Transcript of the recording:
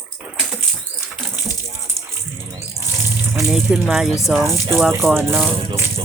วันนี้ขึ้นมาอยู่สองตัวก่อนเนาะ อุดมส